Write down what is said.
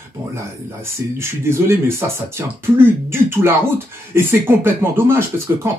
Bon, là, je suis désolé, mais ça tient plus du tout la route, et c'est complètement dommage, parce que quand